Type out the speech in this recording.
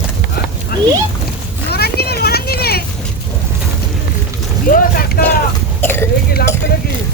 লড়ান দিবে, লড়ান দিবে।